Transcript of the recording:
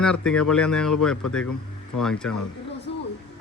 അർത്തിങ്കപ്പള്ളി അന്ന് ഞങ്ങൾ പോയപ്പോഴത്തേക്കും വാങ്ങിച്ചാണത്.